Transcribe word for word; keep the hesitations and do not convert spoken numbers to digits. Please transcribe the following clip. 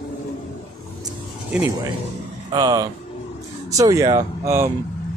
Anyway, uh, so yeah, um,